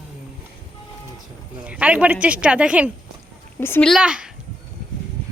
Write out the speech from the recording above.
আরেকবারের চেষ্টা দেখেন, বিসমিল্লাহ।